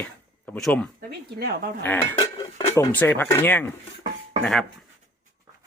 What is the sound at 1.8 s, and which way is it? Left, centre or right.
Speech, centre.